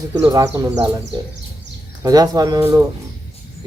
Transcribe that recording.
పరిస్థితులు రాకుండా ఉండాలంటే ప్రజాస్వామ్యంలో.